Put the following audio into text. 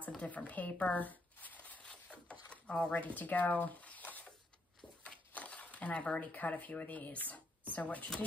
Some different paper, all ready to go. And I've already cut a few of these. So what you do